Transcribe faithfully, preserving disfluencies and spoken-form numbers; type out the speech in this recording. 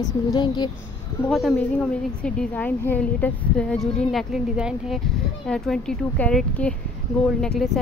मिल जाएंगे। बहुत amazing amazing से डिज़ाइन है, latest jewellery necklace design है, twenty two carat के गोल्ड नेकलेस है।